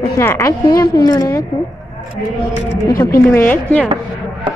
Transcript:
O sea, aqui eu pendurei aqui. Deixa eu pendurei aqui, ó.